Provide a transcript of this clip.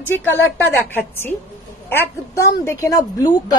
যে কালারটা দেখাচ্ছি, একদম দেখে নাও, ব্লু।